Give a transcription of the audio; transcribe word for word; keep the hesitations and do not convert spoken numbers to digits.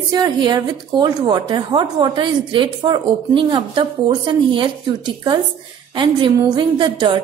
Rinse your hair with cold water. Hot water is great for opening up the pores and hair cuticles and removing the dirt.